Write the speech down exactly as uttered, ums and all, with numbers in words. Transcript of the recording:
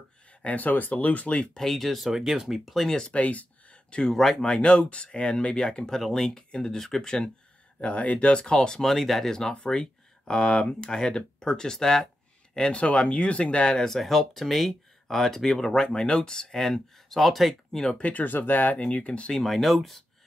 And so it's the loose leaf pages, so it gives me plenty of space to write my notes, and maybe I can put a link in the description. Uh, it does cost money. That is not free. Um, I had to purchase that. And so I'm using that as a help to me uh, to be able to write my notes. And so I'll take, you know, pictures of that, and you can see my notes.